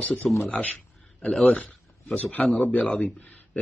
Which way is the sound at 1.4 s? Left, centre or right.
Left.